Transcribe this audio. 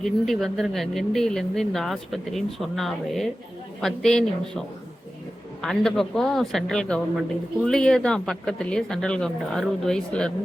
கிண்டி வந்துருங்க. கிண்டியிலேருந்து இந்த ஆஸ்பத்திரின்னு சொன்னாவே 10 நிமிஷம். அந்த பக்கம் சென்ட்ரல் கவர்மெண்ட், இதுக்குள்ளேயே தான், பக்கத்துலேயே சென்ட்ரல் கவர்மெண்ட். 60 வயசுலேருந்து.